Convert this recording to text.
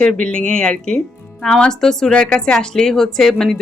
বিল্ডিংয়েই আর কি। নামাজ তো সূরার কাছে আসলেই হচ্ছে মানে।